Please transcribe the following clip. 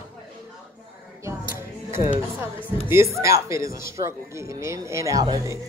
Because this outfit is a struggle getting in and out of it.